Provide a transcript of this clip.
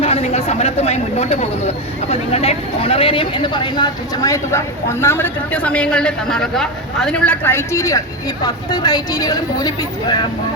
നിങ്ങൾ സമരത്തുമായി മുന്നോട്ട് പോകുന്നത്. അപ്പോൾ നിങ്ങളുടെ ഓണറേറിയം എന്ന് പറയുന്ന തുച്ഛമായ തുക ഒന്നാമത് കൃത്യസമയങ്ങളിൽ നൽകുക. അതിനുള്ള ക്രൈറ്റീരിയ, ഈ 10 ക്രൈറ്റീരിയകളും.